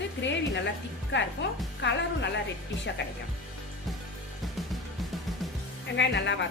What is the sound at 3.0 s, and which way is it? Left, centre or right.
Speech, left.